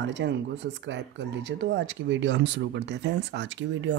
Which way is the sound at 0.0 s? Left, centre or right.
Right.